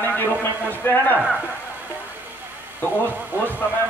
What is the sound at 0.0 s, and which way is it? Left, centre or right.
A man's voice, left.